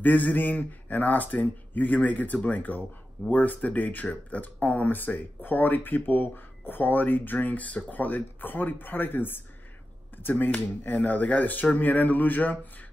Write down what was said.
Visiting in Austin, you can make it to Blanco. Worth the day trip. That's all I'm gonna say. Quality people, quality drinks, the quality product is, it's amazing. And the guy that served me at Andalusia,